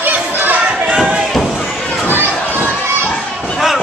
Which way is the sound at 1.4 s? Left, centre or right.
Centre.